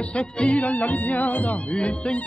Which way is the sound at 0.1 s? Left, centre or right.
Left.